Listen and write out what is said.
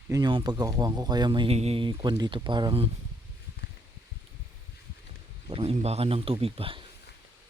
Yun yung pagkakuha ko, kaya may kwan dito, parang imbakan ng tubig ba.